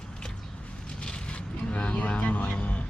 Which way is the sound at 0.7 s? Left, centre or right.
Left.